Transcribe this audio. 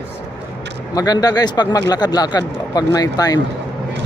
Maganda guys pag maglakad-lakad pag may time.